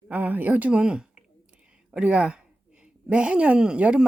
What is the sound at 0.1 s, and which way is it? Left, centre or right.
Speech, right.